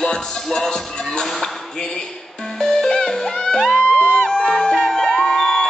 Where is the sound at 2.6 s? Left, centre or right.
Centre.